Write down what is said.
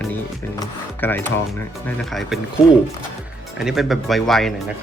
อันนี้เป็นกระไหลทองนะ น่าจะขายเป็นคู่ อันนี้เป็นแบบไวๆหน่อยนะ